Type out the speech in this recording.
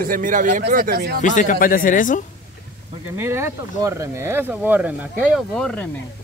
Se mira bien, pero termina. ¿Fuiste capaz de hacer eso? Porque mire esto, bórreme, eso, bórreme, aquello, bórreme.